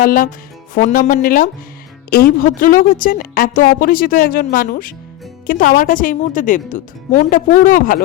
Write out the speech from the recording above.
পারলাম, phone number নিলাম। এই ভদ্রলোক হচ্ছেন এত অপরিচিত একজন মানুষ, কিন্তু আমার কাছে এই মুহূর্তে দেবদূত। মনটা পুরো ভালো।